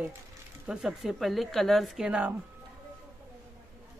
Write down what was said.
तो सबसे पहले कलर्स के नाम।